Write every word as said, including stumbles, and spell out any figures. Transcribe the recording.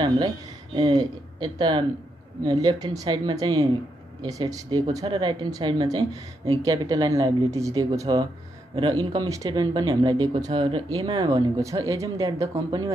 हामीलाई यता left hand साइडमा चाहिँ एसेट्स दिएको छ र राइट ह्यान्ड साइडमा चाहिँ capital and liabilities दिएको छ र इन्कम स्टेटमेन्ट पनि हामीलाई दिएको छ। र एमा भनेको छ, assume that the company.